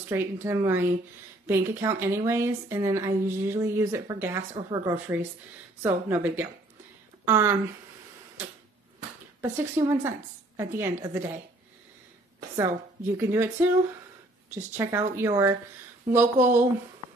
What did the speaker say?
Straight into my bank account anyways, and then I usually use it for gas or for groceries, so no big deal. But 61 cents at the end of the day. So you can do it too. Just check out your local.